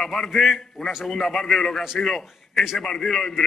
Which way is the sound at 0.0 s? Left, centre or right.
Centre.